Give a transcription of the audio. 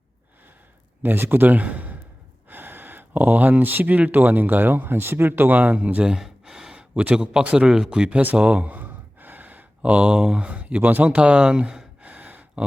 네, 식구들, 한 10일 동안인가요? 한 10일 동안 이제 우체국 박스를 구입해서 이번 성탄